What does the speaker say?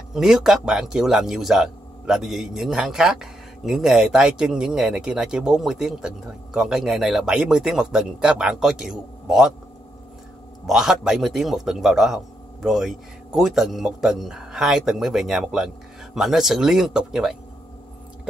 Nếu các bạn chịu làm nhiều giờ là vì những hãng khác, những nghề tay chân, những nghề này kia nó chỉ 40 tiếng tuần thôi. Còn cái nghề này là 70 tiếng một tuần. Các bạn có chịu bỏ hết 70 tiếng một tuần vào đó không? Rồi cuối tuần một tuần, 2 tuần mới về nhà một lần. Mà nó sự liên tục như vậy.